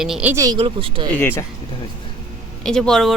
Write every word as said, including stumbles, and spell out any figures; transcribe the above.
এই যে এইগুলো পুষ্ট হয়ে গেছে। এই যে এটা এটা হয়েছে। এই যে বড় বড়।